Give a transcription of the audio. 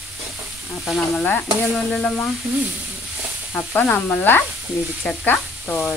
അപ്പം നമ്മളെ ഇനിയൊന്നുമില്ലല്ലോ അമ്മ. അപ്പം നമ്മളെ ഇടിച്ചക്ക തോരൻ.